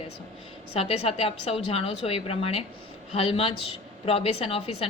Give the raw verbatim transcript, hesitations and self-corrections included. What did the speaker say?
રહેશું. સાથે સાથે આપ સૌ જાણો છો એ પ્રમાણે હાલમાં જ પ્રોબેશન ઓફિસર.